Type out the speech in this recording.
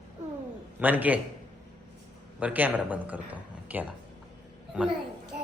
म्हण के. बरं, कॅमेरा बंद करतो. केला, म्हण.